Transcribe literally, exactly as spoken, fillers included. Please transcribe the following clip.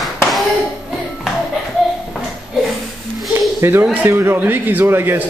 Et donc c'est aujourd'hui qu'ils ont la gastro.